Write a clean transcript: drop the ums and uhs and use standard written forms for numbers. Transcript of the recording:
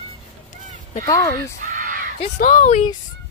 Like always. Just always.